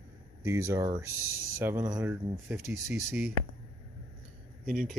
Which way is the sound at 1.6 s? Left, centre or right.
Centre.